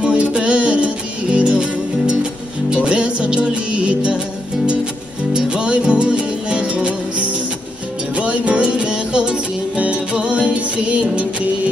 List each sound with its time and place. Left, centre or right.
0.0 s music: right
5.3 s music: right
8.2 s music: right